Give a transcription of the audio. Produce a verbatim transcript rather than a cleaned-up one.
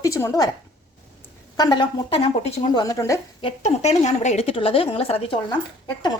പൊട്ടിച്ചും കൊണ്ട് വരാം. കണ്ടല്ലോ, മുട്ട ഞാൻ പൊട്ടിച്ചും കൊണ്ട് വന്നിട്ടുണ്ട്. എട്ട് മുട്ടയാണ് ഞാൻ ഇവിടെ എടുത്തിട്ടുള്ളത്. നിങ്ങൾ ശ്രദ്ധിച്ചോളണം. എട്ട് മുട്ട.